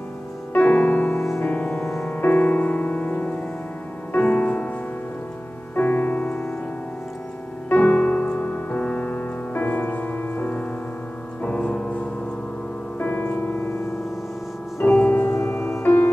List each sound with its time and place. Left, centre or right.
0.5 s music: left
5.8 s music: left
7.7 s music: left
11.4 s music: centre
13.0 s music: left
14.9 s music: left